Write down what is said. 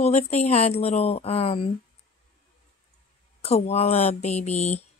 Cool if they had little koala baby.